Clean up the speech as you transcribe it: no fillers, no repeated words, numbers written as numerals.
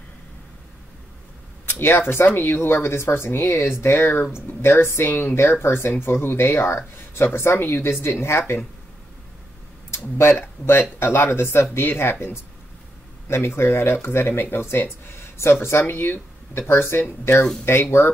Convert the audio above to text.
Yeah, for some of you, whoever this person is, they're seeing their person for who they are. So for some of you, this didn't happen. But a lot of the stuff did happen. Let me clear that up because that didn't make no sense. So for some of you, the person, they were